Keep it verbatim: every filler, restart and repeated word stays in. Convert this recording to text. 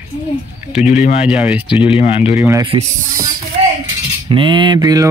tujuh puluh lima aja wis, tujuh puluh lima Anthurium laevis. Ini pilo.